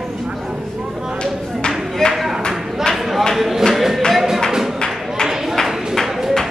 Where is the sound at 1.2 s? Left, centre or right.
Left.